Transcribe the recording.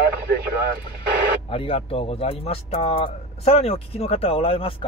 失礼します。ありがとうございました。さらにお聞きの方はおられますか？